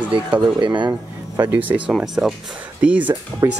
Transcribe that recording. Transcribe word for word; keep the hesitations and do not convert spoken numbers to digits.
Day colorway, man, if I do say so myself. These